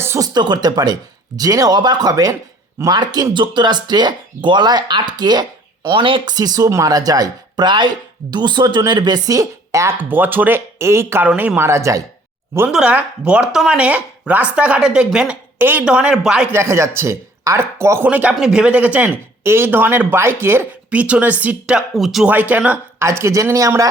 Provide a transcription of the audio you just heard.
সুস্থ করতে পারে। জেনে অবাক হবেন, মার্কিন যুক্তরাষ্ট্রে গলায় আটকে অনেক শিশু মারা যায়, প্রায় 200 জনের বেশি এক বছরে এই কারণেই মারা যায়। বন্ধুরা, বর্তমানে রাস্তাঘাটে দেখবেন এই ধরনের বাইক দেখা যাচ্ছে। আর কখনোই কি আপনি ভেবে দেখেছেন এই ধরনের বাইকের পিছনের সিটটা উঁচু হয় কেন? আজকে জেনে নিই আমরা।